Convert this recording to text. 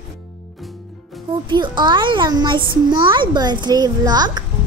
Hope you all love my small birthday vlog.